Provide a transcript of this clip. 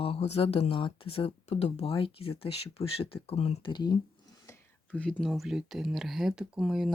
За донати, за вподобайки, за те, що пишете коментарі. Ви відновлюєте енергетику мою.